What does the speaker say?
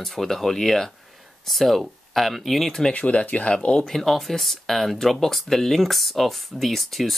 For the whole year. So you need to make sure that you have OpenOffice and Dropbox. The links of these two